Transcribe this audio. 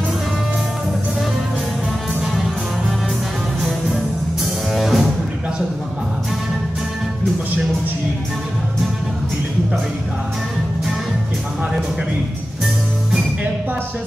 Corri casa di mamma, non facciamo vicino, dille tutta la verità, che mamma devo capire. E passa.